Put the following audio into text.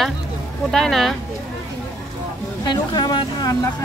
พูดได้นะ ให้ลูกค้ามาทานนะคะ